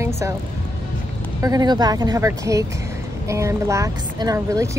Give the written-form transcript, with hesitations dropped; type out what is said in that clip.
So we're gonna go back and have our cake and relax in our really cute